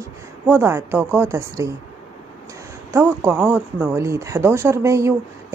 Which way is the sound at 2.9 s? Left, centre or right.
Centre.